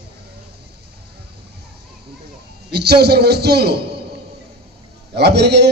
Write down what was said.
నిత్యావసర వస్తువులు ఎలా పెరిగాయి?